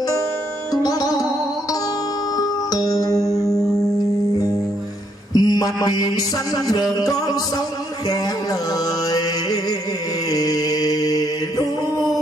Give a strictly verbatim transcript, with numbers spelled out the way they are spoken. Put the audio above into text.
Mặt biển xanh rờn con sóng khẽ lời.